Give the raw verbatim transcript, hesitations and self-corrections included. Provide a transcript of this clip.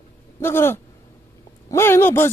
だから、前のバージ